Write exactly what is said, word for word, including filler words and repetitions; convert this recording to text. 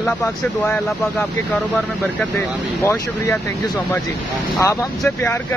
अल्लाह पाक से दुआ है, अल्लाह पाक आपके कारोबार में बरकत दे। बहुत शुक्रिया, thank you so much जी। आप हमसे प्यार कर।